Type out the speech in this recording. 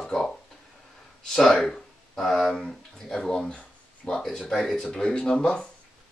Got. So I think everyone, well, it's a blues number.